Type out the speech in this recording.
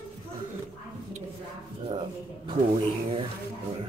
Pulley here, or